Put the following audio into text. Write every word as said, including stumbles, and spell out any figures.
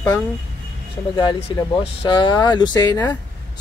Pang, saan ba galing sila, boss? Sa Lucena.